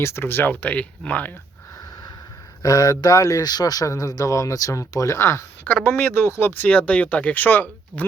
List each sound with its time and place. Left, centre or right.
0.0 s speech: left; by 1.3 s centre
2.6 s speech: left
3.4 s speech: left
5.6 s speech: left
6.7 s speech: centre